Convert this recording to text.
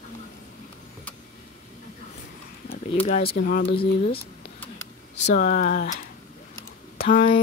I bet you guys can hardly see this. So, time.